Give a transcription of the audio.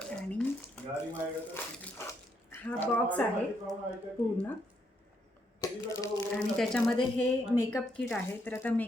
आणि हा बॉक्स आहे पूर्ण आणि त्याच्यामध्ये हे मेकअप किट आहे. तर आता.